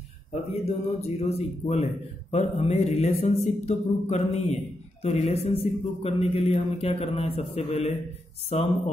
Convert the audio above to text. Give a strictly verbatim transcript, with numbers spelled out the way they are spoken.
अब ये दोनों जीरोस इक्वल है, पर हमें रिलेशनशिप तो प्रूव करनी है। तो रिलेशनशिप प्रूव करने के लिए हमें क्या करना है, सबसे पहले सम।